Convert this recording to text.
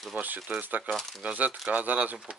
Zobaczcie, to jest taka gazetka, zaraz ją pokażę.